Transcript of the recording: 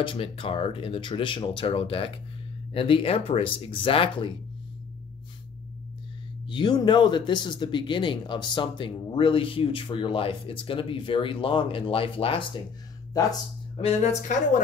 Judgment card in the traditional tarot deck, and the Empress, exactly. You know that this is the beginning of something really huge for your life. It's going to be very long and life-lasting. And that's kind of what